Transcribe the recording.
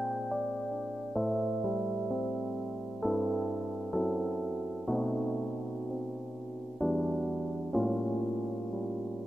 (no speech)